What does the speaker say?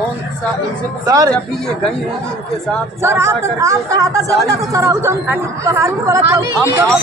कौन सा इनसे सर जब भी ये गई होंगी उनके साथ सर आप सहायता देना तो सर हम पहाड़पुर वाला। हम।